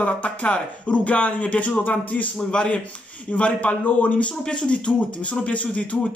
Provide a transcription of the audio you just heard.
Ad attaccare. Rugani mi è piaciuto tantissimo in vari palloni, mi sono piaciuti tutti, mi sono piaciuti tutti.